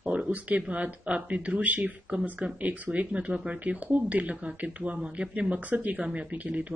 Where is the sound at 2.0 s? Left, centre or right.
Right.